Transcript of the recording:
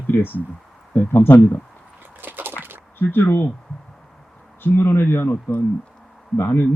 드리겠습니다. 네, 감사합니다. 실제로 식물원에 대한 어떤 많은